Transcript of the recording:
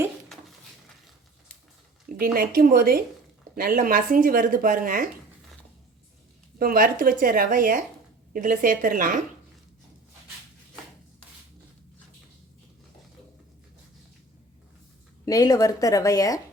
இப்படி நக்கும்போது நல்லா மசிஞ்சு வருது பாருங்கள். இப்போ வறுத்து வச்ச ரவையை இதில் சேர்த்துடலாம். நெய்யில் வறுத்த ரவையை.